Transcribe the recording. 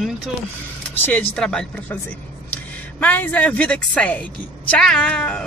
Muito cheia de trabalho pra fazer. Mas é a vida que segue. Tchau!